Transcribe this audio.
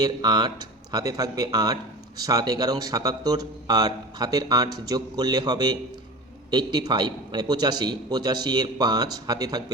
8, হাতে থাকবে 8, 7 11 77, 8, হাতের 8 যোগ করলে হবে 85, মানে 85, 85 এর 5, হাতে থাকবে।